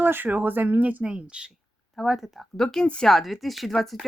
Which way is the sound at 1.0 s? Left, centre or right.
Right.